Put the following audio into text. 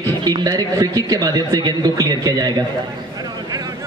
Indirect free kick के माध्यम से गेंद को क्लियर किया जाएगा।